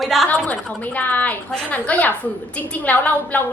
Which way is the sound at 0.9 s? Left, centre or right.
Left.